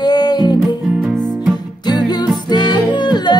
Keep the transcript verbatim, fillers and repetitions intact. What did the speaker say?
Is, do you still